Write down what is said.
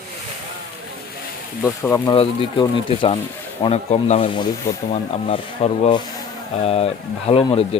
দর্শক, আপনারা যদি কেউ নিতে চান, অনেক কম দামের মরিচ, বর্তমান আপনার ভালো মরিচ।